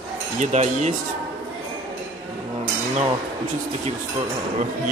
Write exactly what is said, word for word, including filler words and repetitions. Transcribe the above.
Еда есть, но учиться таких условиях.